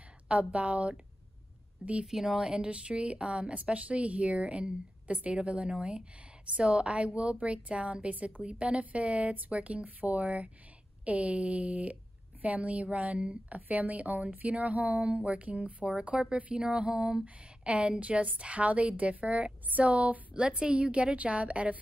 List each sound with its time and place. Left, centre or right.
0.3 s a woman's voice: right
2.0 s a woman's voice: centre; by 21.7 s right